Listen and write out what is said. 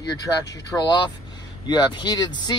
Your traction control off. You have heated seats.